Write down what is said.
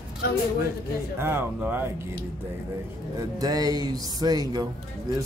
Okay, where's the ketchup? I don't know. I get it, Dave. Dave single. This.